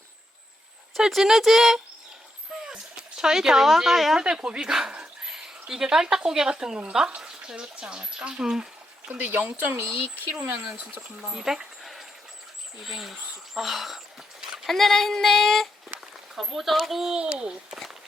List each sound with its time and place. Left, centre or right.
1.1 s speech: centre
2.6 s speech: centre
4.2 s speech: right
9.0 s speech: right
9.7 s speech: right
10.3 s speech: right
11.2 s speech: centre
14.4 s a sound: centre
14.7 s speech: centre
17.2 s speech: right